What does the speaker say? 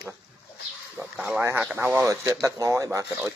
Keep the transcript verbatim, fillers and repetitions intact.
បាទការឡាយហាក្តៅអស់ជាដឹកមកហើយបាទក្រោយ។